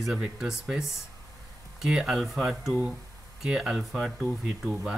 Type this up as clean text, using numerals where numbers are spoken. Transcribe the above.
Is a vector space. K alpha 2 K alpha 2 V2 bar.